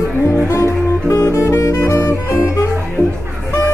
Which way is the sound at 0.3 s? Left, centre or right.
Left.